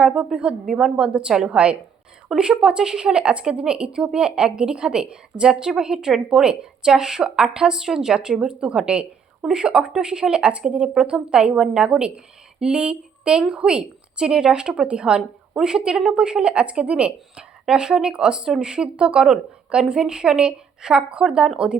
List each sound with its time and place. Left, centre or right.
0.0 s a woman's voice: centre
0.9 s a woman's voice: centre